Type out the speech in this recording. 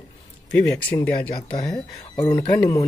भी वैक्सीन दिया जाता है और उनका निमोनिया।